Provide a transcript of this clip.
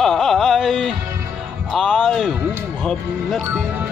I who have nothing.